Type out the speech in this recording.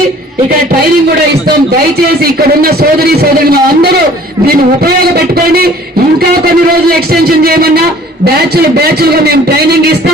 ఇక్కడ ట్రైనింగ్ కూడా ఇస్తాం. దయచేసి ఇక్కడ ఉన్న సోదరి సోదరులు అందరూ దీన్ని ఉపయోగపెట్టుకోండి. ఇంకా కొన్ని రోజులు ఎక్స్టెన్షన్ చేయమన్నా బ్యాచ్లు బ్యాచ్లుగా మేము ట్రైనింగ్ ఇస్తాం.